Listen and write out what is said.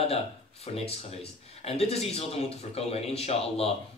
Voor niks geweest. En dit is iets wat we moeten voorkomen. En inshallah.